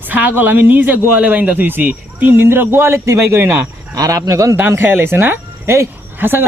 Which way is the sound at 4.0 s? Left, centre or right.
Right.